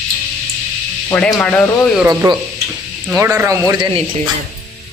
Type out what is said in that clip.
ವಡೆ ಮಾಡೋರು ಇವರೊಬ್ರು, ನೋಡೋರು ನಾವು ಮೂರು ಜನ ನಿಂತೀವಿ.